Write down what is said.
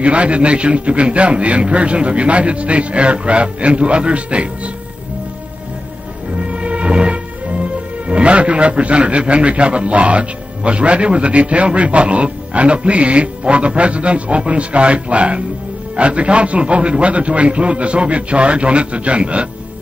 United Nations to condemn the incursions of United States aircraft into other states. American Representative Henry Cabot Lodge was ready with a detailed rebuttal and a plea for the President's open sky plan. As the Council voted whether to include the Soviet charge on its agenda,